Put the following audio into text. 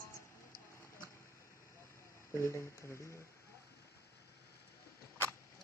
Building तगड़ी है।